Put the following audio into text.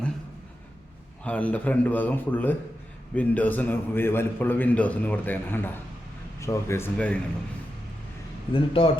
ഹാളിന്റെ front ഭാഗം full വിൻഡോസിന്, വലിപ്പമുള്ള വിൻഡോസിന് കൊടുത്തേക്കണം കണ്ട, ഷോക്കേസും കാര്യങ്ങളും. ഇതിന് ടോട്ടൽ.